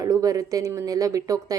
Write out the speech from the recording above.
ಅಳು ಬರುತ್ತೆ, ನಿಮ್ಮನ್ನೆಲ್ಲ ಬಿಟ್ಟೋಗ್ತಾ.